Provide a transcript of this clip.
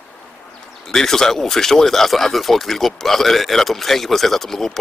Det är liksom så här oförståeligt att folk vill gå, alltså, eller att de tänker på det sättet att de går.